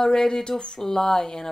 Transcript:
Ready to fly. And